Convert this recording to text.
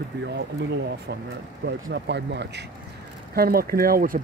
Could be a little off on that, but not by much. Panama Canal was a